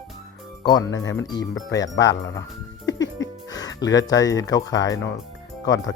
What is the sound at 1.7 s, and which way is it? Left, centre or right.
Speech, centre.